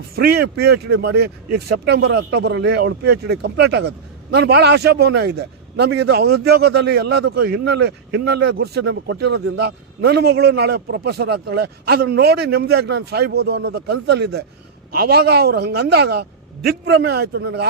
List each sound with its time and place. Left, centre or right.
0.2 s speech: right